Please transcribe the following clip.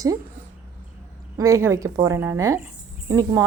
வேக வைக்க போகிறேன் நான். இன்றைக்கி.